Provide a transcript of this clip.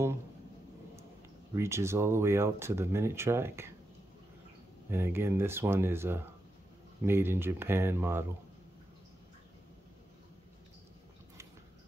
Reaches all the way out to the minute track. And again, this one is a made in Japan model.